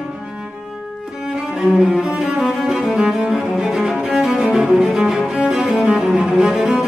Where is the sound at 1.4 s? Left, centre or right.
Centre.